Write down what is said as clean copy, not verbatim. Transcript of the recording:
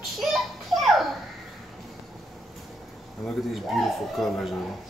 And look at these beautiful colors of them.